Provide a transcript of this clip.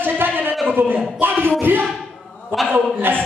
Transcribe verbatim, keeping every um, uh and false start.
Shetani anaweza kutumia. What you hear? Kwanza.